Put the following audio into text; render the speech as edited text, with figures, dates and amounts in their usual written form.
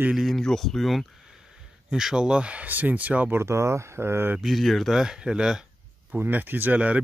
Eləyin, yoxlayın. İnşallah sentyabrda bir yerdə elə bu nəticələri.